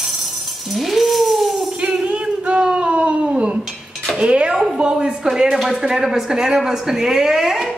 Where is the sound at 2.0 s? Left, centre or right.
Right.